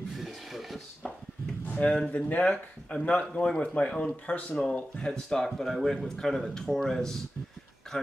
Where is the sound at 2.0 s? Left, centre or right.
Left.